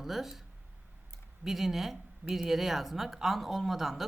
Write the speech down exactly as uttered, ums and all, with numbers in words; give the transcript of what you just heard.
Birine, bir yere yazmak, an olmadan da.